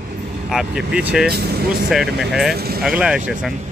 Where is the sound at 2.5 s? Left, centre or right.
Right.